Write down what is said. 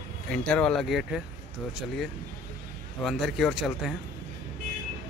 Enter वाला gate है। तो चलिए अब अंदर की ओर चलते हैं।